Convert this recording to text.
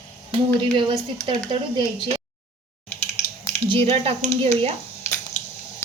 मोहरी व्यवस्थित तडतडू द्यायची. जिरं टाकून घेऊया.